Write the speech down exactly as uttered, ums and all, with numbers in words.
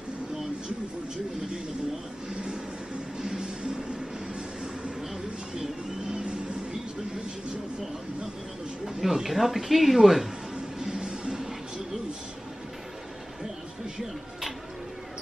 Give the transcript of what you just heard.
Gone two for two in the game at the line. Now here's Kidd. He's been patient so far. Nothing on the scoreboard. Yo, get out the key, you would. Knocks it loose. Pass to Shamet.